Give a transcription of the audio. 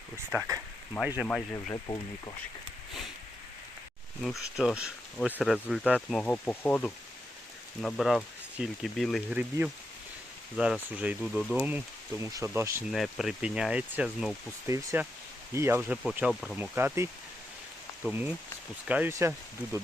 Ось так. Майже-майже вже повний кошик. Ну що ж, ось результат мого походу. Набрав стільки білих грибів. Зараз вже йду додому, тому що дощ не припиняється, знов пустився. І я вже почав промокати. Тому спускаюся, йду додому.